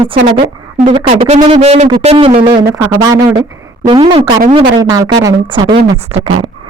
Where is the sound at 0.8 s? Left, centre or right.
Right.